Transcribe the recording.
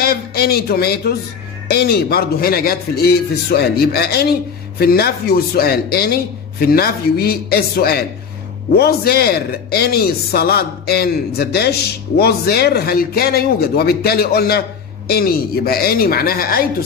Have any tomatoes؟ Any برضو هنا جت في الايه؟ في السؤال. يبقى any في النفي والسؤال، any في النفي والسؤال. Was there any salad in the dish؟ Was there هل كان يوجد، وبالتالي قلنا any، يبقى any معناها أي.